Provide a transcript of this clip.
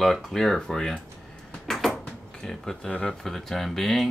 Lot clearer for you. Okay, put that up for the time being.